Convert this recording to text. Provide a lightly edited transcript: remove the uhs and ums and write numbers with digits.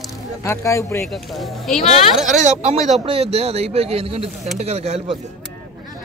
అక్క ఇప్పుడు. అరే అమ్మ ఇది అప్పుడే చేద్దే, అది అయిపోయాక, ఎందుకంటే టెంట్ కదా కాలిపోద్ది.